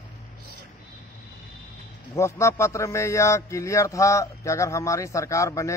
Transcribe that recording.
घोषणा पत्र में यह क्लियर था कि अगर हमारी सरकार बने।